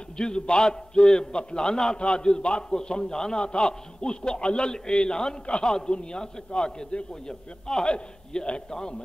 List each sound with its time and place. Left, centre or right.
0.2 s a man's voice: centre